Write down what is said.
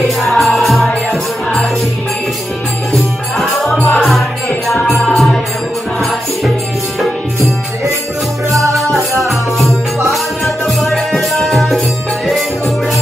सेंदुराला पाण्यात पडला.